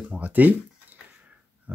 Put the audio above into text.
Raté.